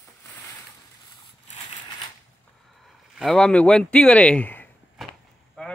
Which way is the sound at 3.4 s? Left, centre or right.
Centre.